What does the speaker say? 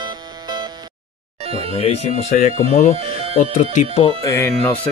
Bueno, ya hicimos ahí acomodo. Otro tipo, no sé.